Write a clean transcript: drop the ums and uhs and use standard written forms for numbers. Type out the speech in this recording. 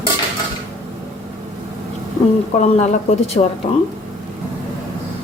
குழம்பு நல்லா கொதித்து வரட்டும்.